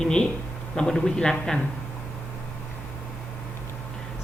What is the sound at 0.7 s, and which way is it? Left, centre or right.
Speech, centre.